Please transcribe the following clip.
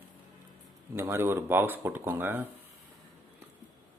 இந்த மாதிரி ஒரு பாக்ஸ் போட்டுக்கோங்க.